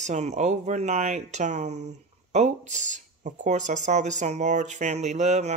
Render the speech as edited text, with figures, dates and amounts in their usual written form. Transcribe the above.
Some overnight oats. Of course, I saw this on Large Family Love, and I